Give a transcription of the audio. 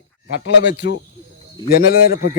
കട്ടള വെച്ചു, ജനല.